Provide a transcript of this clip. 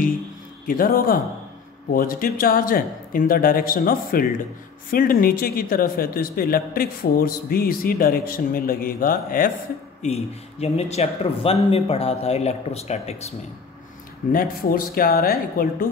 किधर होगा? Positive charge है, in the direction of field. Field नीचे की तरफ है तो इस पर इलेक्ट्रिक फोर्स भी इसी डायरेक्शन में लगेगा, FE। ये हमने चैप्टर 1 में पढ़ा था इलेक्ट्रोस्टैटिक्स में। नेट फोर्स क्या आ रहा है? Equal to